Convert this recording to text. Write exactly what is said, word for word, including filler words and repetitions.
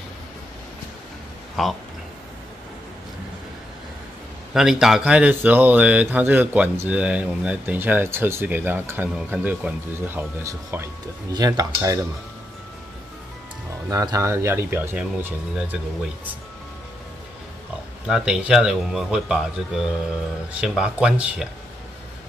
好，那你打开的时候呢，它这个管子呢，我们来等一下来测试给大家看哦，看这个管子是好的还是坏的。你现在打开了嘛？好，那它压力表现目前是在这个位置。好，那等一下呢，我们会把这个先把它关起来。